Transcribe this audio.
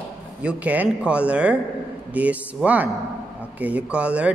You can color this one. Okay, you color.